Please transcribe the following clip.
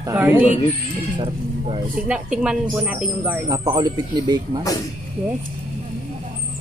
Garlic. Sarap ng garlic. Tikman po natin yung garlic. Napakalupit ni Bakeman. Yes.